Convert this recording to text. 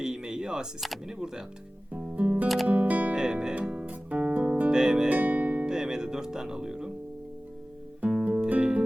I, M, I, A sistemini burada yaptık. E, M, B, M, B, M'de 4 tane alıyorum. P,